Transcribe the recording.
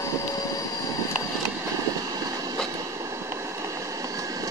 (no speech)